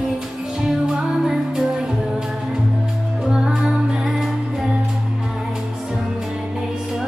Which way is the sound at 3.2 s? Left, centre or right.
Centre.